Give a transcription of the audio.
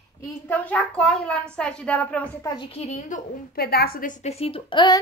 Então já corre lá no site dela pra você tá adquirindo um pedaço desse tecido antes.